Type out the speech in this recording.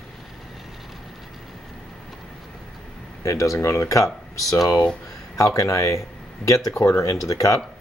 It doesn't go into the cup. So how can I get the quarter into the cup?